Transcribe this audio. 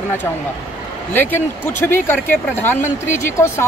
करना चाहूंगा, लेकिन कुछ भी करके प्रधानमंत्री जी को।